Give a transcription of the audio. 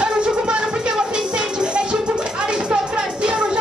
Eu não digo mano porque você entende, é tipo aristocracia. Eu não